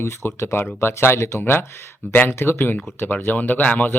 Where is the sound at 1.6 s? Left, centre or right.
Left.